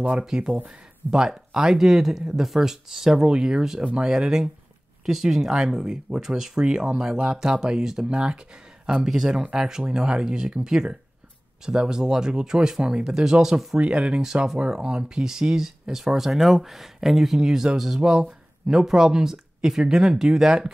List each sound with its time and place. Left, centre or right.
0.3 s speech: centre
4.1 s speech: centre
13.7 s speech: right
14.2 s speech: centre